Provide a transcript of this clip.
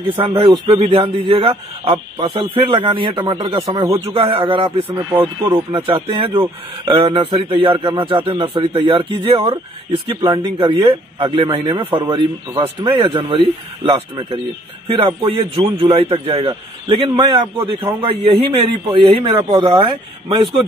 किसान भाई उस पर भी ध्यान दीजिएगा। अब फसल फिर लगानी है, टमाटर का समय हो चुका है। अगर आप इस समय पौध को रोपना चाहते हैं, जो नर्सरी तैयार करना चाहते हैं, नर्सरी तैयार कीजिए और इसकी प्लांटिंग करिए अगले महीने में, फरवरी फर्स्ट में या जनवरी लास्ट में करिए। फिर आपको ये जून जुलाई तक जाएगा। लेकिन मैं आपको दिखाऊंगा, यही मेरा पौधा है, मैं इसको।